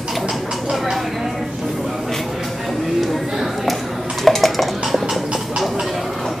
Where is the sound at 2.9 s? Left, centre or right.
Centre.